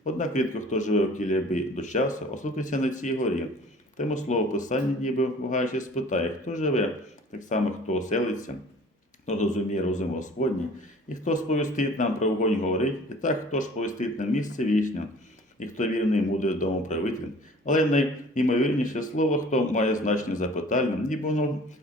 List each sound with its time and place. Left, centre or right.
0.0 s a man's voice: left